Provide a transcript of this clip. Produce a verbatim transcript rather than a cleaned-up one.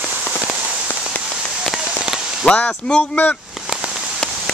Last movement.